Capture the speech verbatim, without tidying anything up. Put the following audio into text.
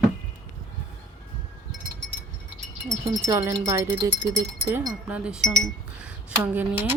এখন চলেন বাইরে দেখতে দেখতে আপনাদের সঙ্গে নিয়ে।